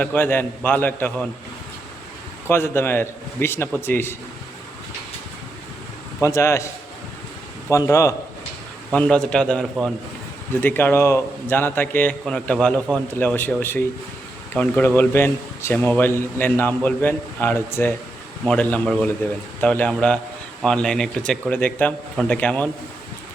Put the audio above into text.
কয়ে দেন ভালো একটা ফোন। কত দামের? 20 না 25? 50? 15? 15,000 টাকা দামের ফোন। যদি কারো জানা থাকে কোনো একটা ভালো ফোন, তাহলে অবশ্যই অবশ্যই কমেন্ট করে বলবেন, সে মোবাইলের নাম বলবেন আর হচ্ছে মডেল নাম্বার বলে দেবেন, তাহলে আমরা অনলাইনে একটু চেক করে দেখতাম ফোনটা কেমন।